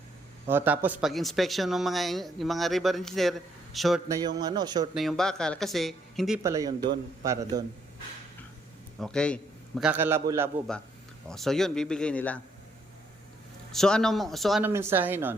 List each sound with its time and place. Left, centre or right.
0.4 s speech: centre
4.4 s a man's voice: centre
4.9 s speech: centre
6.4 s a man's voice: centre
9.0 s speech: centre
11.3 s speech: centre
13.7 s speech: centre